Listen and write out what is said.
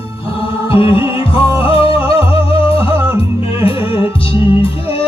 비가 맺히게.